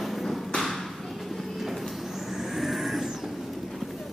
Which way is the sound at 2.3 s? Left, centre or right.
Centre.